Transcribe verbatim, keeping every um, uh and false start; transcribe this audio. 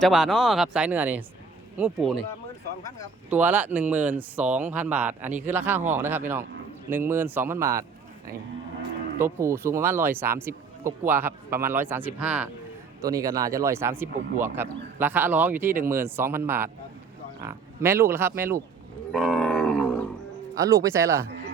จักบาทเนาะครับสายเนื้อนี่ งูปูนี่ หมื่นสองพันครับ ตัวละ หมื่นสองพัน บาท อันนี้คือราคาห้องนะครับพี่น้อง หมื่นสองพัน บาทไอ้ ตัวผู้สูงประมาณร้อยสามสิบกว่าๆครับ ประมาณ ร้อยสามสิบห้า ตัวนี้ก็น่าจะ ร้อยสามสิบบวกๆครับ ราคาร้องอยู่ที่ หมื่นสองพัน บาท อ่าแม่ลูกแล้วครับ แม่ลูก เอาลูกไปใส่ล่ะ